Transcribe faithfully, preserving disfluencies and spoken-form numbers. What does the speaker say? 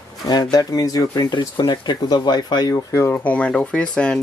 And that means your printer is connected to the Wi-Fi of your home and office. And